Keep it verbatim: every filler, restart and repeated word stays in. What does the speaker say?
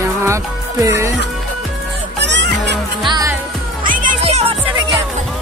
यहाँ पे।